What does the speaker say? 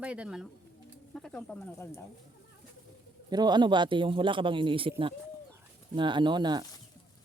Baydan man. Nakakaon pa man daw. Pero ano ba ate, yung wala ka bang iniisip na ano na.